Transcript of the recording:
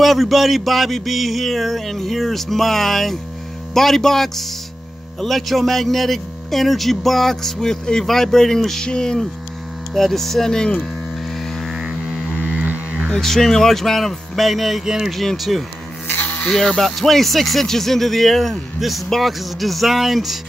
Everybody, Bobby B here, and here's my BodyBox electromagnetic energy box with a vibrating machine that is sending an extremely large amount of magnetic energy into the air, about 26 inches into the air. This box is designed